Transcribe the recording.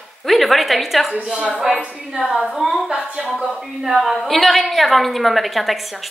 Oui, le vol est à 8h. Il faut être une heure avant, partir encore une heure avant. 1h30 avant minimum avec un taxi, hein. Je